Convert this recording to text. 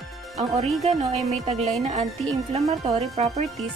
Ang oregano ay may taglay na anti-inflammatory properties.